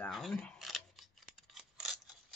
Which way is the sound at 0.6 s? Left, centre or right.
Centre.